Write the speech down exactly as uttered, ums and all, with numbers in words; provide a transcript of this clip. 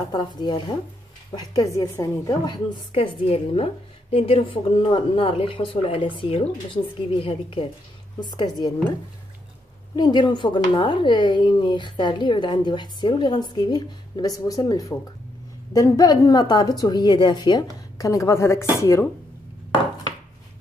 الأطراف ديالها، واحد كاس ديال سنيده، واحد نص كاس ديال الماء اللي نديرهم فوق النار للحصول على sirop باش نسقي به هذيك نص كاس ديال الماء اللي نديرهم فوق النار يعني يختار لي يعود عندي واحد ال sirop اللي غنسقي به البسبوسه من الفوق. من بعد ما طابت وهي دافيه كنقبض هذاك ال sirop.